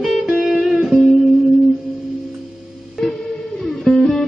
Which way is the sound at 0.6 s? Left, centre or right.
Centre.